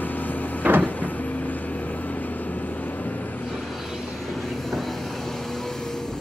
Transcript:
(no speech)